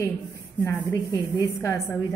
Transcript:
नागरिक है। देश का संविधान।